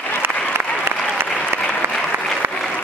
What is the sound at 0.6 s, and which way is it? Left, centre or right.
Applause, right.